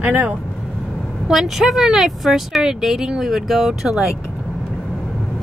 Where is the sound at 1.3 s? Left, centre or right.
Centre.